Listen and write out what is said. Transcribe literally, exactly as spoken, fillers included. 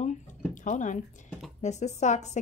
Hold on. This is socks.